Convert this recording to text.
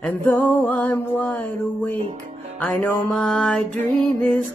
And though I'm wide awake, I know my dream is